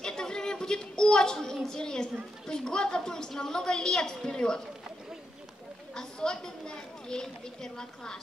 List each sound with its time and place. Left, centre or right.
0.0 s a sound: centre
1.7 s speech: centre
5.9 s speech: centre